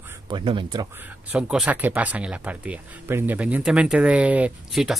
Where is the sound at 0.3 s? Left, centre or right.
Right.